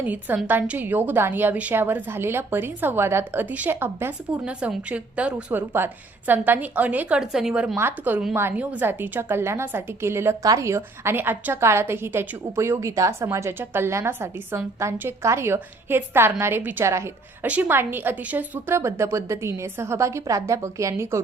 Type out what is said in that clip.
संतांचे योगदान या विषयावर झालेल्या परिसंवादात अतिशय अभ्यासपूर्ण संक्षिप्त स्वरूपात संतांनी अनेक अडचणीवर मात करून मानव जातीच्या कल्याणासाठी केलेलं कार्य आणि आजच्या काळातही त्याची उपयोगिता, समाजाच्या कल्याणासाठी संतांचे कार्य हेच तारणारे विचार आहेत, अशी मांडणी अतिशय सूत्रबद्ध पद्धतीने सहभागी प्राध्यापक यांनी करून.